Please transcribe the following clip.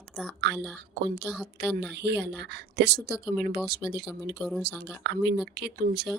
हप्ता आला, कोणता हप्ता नाही आला, ते सुद्धा कमेंट बॉक्समध्ये कमेंट करून सांगा. आम्ही नक्की तुमचं.